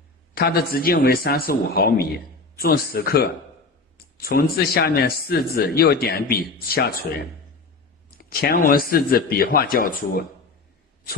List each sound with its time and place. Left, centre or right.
0.3 s speech: left
8.2 s speech: left